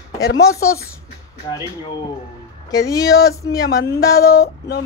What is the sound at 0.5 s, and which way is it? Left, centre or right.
Speech, centre.